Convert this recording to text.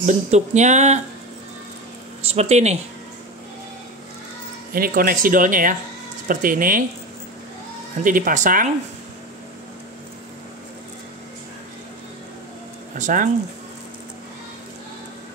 Bentuknya seperti ini. Ini koneksi dolnya ya, seperti ini. Nanti dipasang. Pasang.